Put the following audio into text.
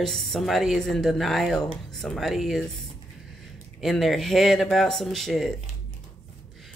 Somebody is in denial. Somebody is in their head about some shit.